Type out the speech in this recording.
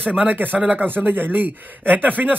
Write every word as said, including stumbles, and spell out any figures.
Semana que sale la canción de Yailin. Este fin de